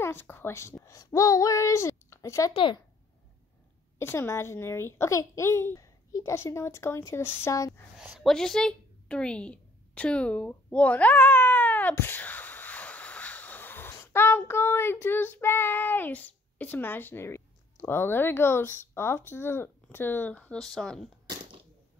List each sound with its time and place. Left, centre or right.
0.0 s child singing: left
0.8 s speech: left
4.0 s child singing: left
8.2 s a woman's voice: centre; by 11.9 s left
11.9 s a sound: left
14.5 s child singing: left
20.5 s speech: centre